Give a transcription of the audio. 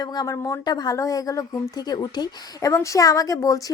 এবং আমার মনটা ভালো হয়ে গেল ঘুম থেকে উঠেই। এবং সে আমাকে বলছিল।